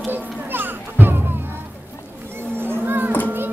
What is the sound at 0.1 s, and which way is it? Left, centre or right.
Children playing, right.